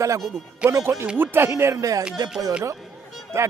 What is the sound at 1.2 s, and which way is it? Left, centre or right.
Speech, right.